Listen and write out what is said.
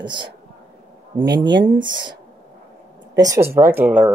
Minions. This was regular.